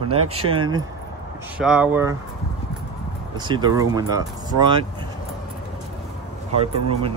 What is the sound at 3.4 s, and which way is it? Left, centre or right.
Speech, centre.